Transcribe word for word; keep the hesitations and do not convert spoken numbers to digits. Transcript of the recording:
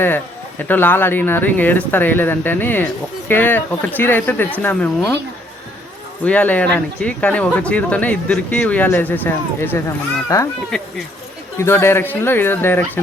ఎటో లాల్ అడిగినారు, ఇంకా ఏడుస్తారు వేయలేదంటే అని ఒకే ఒక చీర అయితే తెచ్చినా మేము ఉయ్యాల వేయడానికి. కానీ ఒక చీరతోనే ఇద్దరికి ఉయ్యాల వేసేసాం వేసేసామన్నమాట. ఇదో డైరెక్షన్లో, ఇదో డైరెక్షన్.